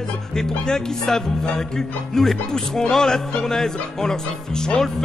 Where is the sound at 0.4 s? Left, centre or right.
Centre.